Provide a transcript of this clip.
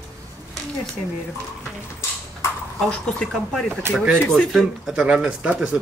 Я всем верю. А уж после Кампари так я вообще все. Это равно статусу.